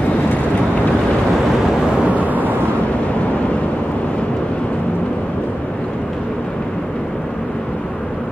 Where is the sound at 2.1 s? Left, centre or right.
Right.